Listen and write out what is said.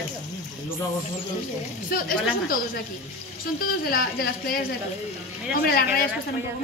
Estos son todos de aquí. Son todos de las playas de aquí. Hombre, las rayas cuestan un poco.